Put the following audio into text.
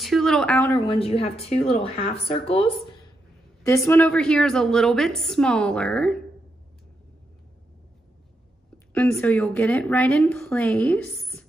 Two little outer ones, you have two little half circles. This one over here is a little bit smaller. And so you'll get it right in place.